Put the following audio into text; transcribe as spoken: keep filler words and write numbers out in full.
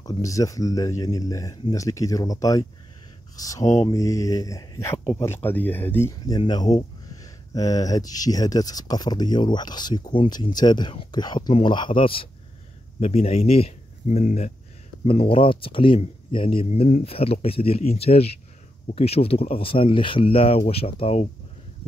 بزاف يعني الناس اللي كيديروا la taille خصهم يحققوا بهذه القضية هذه، لأنه آه هذه الاجتهادات تبقى فردية، والواحد خصو يكون تينتبه وكيحط الملاحظات ما بين عينيه من من وراء التقليم، يعني من في هذه الوقيته ديال الإنتاج، وكيشوف دوك الأغصان اللي خلا واش عطاو.